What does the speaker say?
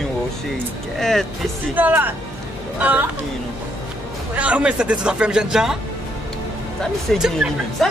Wè w cheri, kèt mesye. Nan la. Ah. Ou men sa te sot ap fè m jènjan? Sa misye genyen li menm? Sa.